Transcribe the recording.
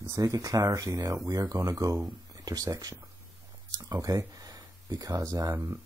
For the sake of clarity now, we are going to go intersection, okay? Because